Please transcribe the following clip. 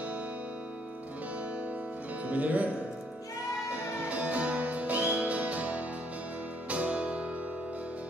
Can we hear it?